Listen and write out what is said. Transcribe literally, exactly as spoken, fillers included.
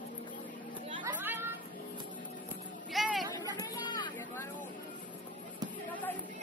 Bien.